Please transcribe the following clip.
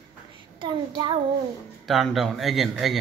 Turn down. Turn down. Again, again.